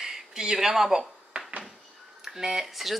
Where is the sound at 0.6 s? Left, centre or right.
Centre.